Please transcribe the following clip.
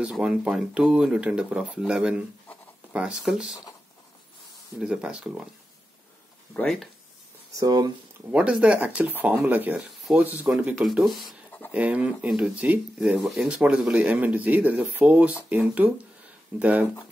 Is 1.2 into 10 to the power of 11 pascals. It is a Pascal 1, right? So what is the actual formula here? Force is going to be equal to M into G. The Young's modulus is equal to M into G. There is a force into the